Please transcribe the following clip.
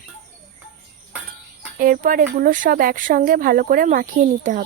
এরপর এগুলো সব একসঙ্গে ভালো করে মাখিয়ে নিতে হবে।